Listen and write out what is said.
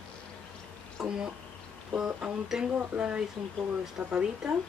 Como aún tengo la nariz un poco destapadita,